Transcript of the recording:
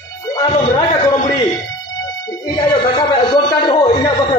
ᱟᱞᱚᱢ ᱨᱟᱜᱟ ᱜᱚᱲᱚᱢ ᱵᱩᱲᱦᱤ᱾ ᱤᱧ ᱟᱭᱳ ᱫᱟᱠᱟ ᱵᱟᱭ ᱟᱹᱜᱩᱣᱟᱢ ᱠᱟᱱ ᱨᱮᱦᱚᱸ ᱤᱧᱟᱹᱜ ᱵᱟᱠᱷᱨᱟ।